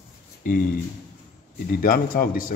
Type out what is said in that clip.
The diameter of the